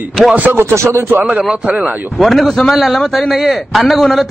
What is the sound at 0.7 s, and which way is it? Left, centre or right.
Speech, right.